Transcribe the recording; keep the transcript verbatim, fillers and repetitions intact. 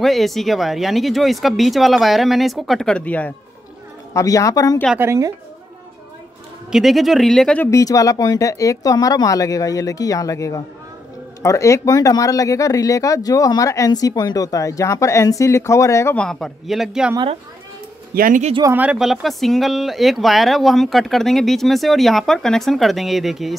AC के wire, यानी कि जो इसका बीच वाला वायर है मैंने इसको कट कर दिया है। अब यहाँ पर हम क्या करेंगे कि देखिए जो रिले का जो बीच वाला पॉइंट है, एक तो हमारा वहाँ लगेगा, ये देखिए यहाँ लगेगा, और एक पॉइंट हमारा लगेगा रिले का जो हमारा N C point होता है, जहाँ पर एन सी लिखा हुआ रहेगा वहाँ पर ये लग गया हमारा। यानी कि जो हमारे बल्ब का सिंगल एक वायर है वो हम कट कर देंगे बीच में से और यहाँ पर कनेक्शन कर देंगे। ये देखिए।